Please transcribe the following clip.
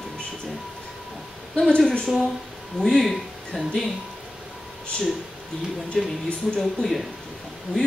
这个时间啊。那么就是说，吴狱肯定是离文征明离苏州不远的地方。吴狱。